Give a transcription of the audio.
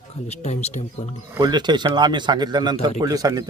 खाली time stamp पण. Police स्टेशनला आम्ही सांगितल्यानंतर पोलिसांनी.